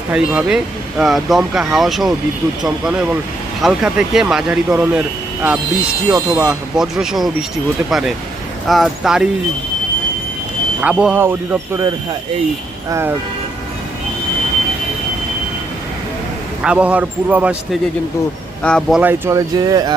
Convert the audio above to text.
স্থায়ীভাবে দমকা হাওয়াসহ বিদ্যুৎ চমকানো এবং হালকা থেকে মাঝারি ধরনের বৃষ্টি অথবা বজ্রসহ বৃষ্টি হতে পারে। তারই আবহাওয়া অধিদপ্তরের এই আবহাওয়ার পূর্বাভাস থেকে কিন্তু বলাই চলে যে।